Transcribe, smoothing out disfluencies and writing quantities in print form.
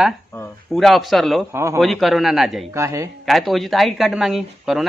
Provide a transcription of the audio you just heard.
पूरा अफसर लोग ओजी कोरोना ना जाई। काहे? काहे तो ओजी तो I card मांगी कोरोना।